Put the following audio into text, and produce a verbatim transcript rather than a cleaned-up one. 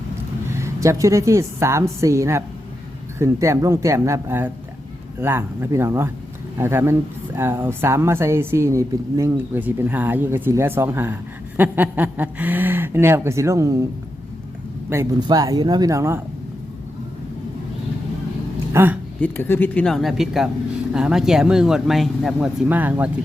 จับชุดได้ที่สามสี่นะครับ ขึ้นแต้มลงแต้มนะครับอ่า ล่างนะพี่น้องเนาะอ่าถ้ามันอ่าเอาสามมาใส่สี่นี่เป็นหนึ่งก็สิเป็นหาอยู่ก็สิเหลือสองหา นะครับก็สิลง ไปบนฟ้าอยู่เนาะพี่น้องเนาะ อ่ะพิษก็คือพิษพี่น้องนะพิษกับอ่ามาแก่มืองวดใหม่นะครับงวดสีมางวดที่